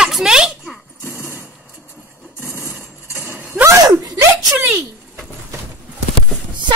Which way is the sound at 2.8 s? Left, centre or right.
Right.